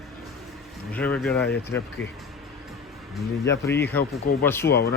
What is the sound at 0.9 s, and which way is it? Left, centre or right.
Speech, centre.